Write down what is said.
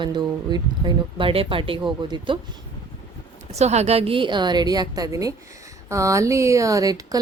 ಒಂದು ಏನು ಬರ್ಡೇ ಪಾರ್ಟಿಗೆ ಹೋಗೋದಿತ್ತು. ಸೊ ಹಾಗಾಗಿ ರೆಡಿ ಆಗ್ತಾ ಇದ್ದೀನಿ. ಅಲ್ಲಿ ರೆಡ್ ಕಲರ್.